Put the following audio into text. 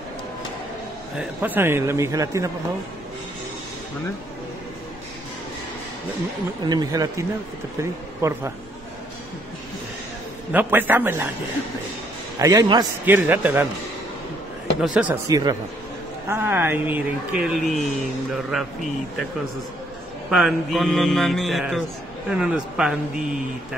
Pásame mi gelatina, por favor. ¿Mande? Mi gelatina que te pedí, porfa. No, pues dámela. Ya, hombre. Ahí hay más, si quieres, ya te dan. No seas así, Rafa. Ay, miren, qué lindo, Rafita, con sus panditas. Con los nanitos. Con unos panditas.